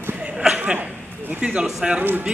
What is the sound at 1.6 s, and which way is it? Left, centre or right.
Speech, centre.